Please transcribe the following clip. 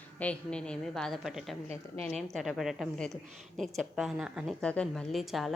ఏయ్, నేనేమీ బాధపడటం లేదు, నేనేం తడబడటం లేదు, నీకు చెప్పానా అని గగన్ మళ్ళీ చాలా.